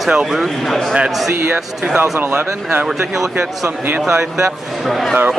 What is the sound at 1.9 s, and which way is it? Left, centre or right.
Speech, right.